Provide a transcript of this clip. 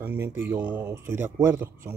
Realmente yo estoy de acuerdo, son